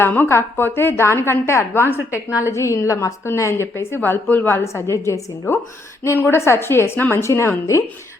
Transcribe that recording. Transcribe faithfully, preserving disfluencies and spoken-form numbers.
కాకపోతే దానికంటే advanced technology ఇందులో మస్తున్నాయని చెప్పేసి వర్ల్పూల్ వాళ్ళు సజెస్ట్ చేసిండ్రు. నేను కూడా సెర్చ్ చేసిన, మంచిగానే ఉంది.